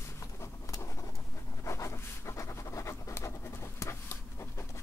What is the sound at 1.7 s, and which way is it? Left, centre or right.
Scratch, left.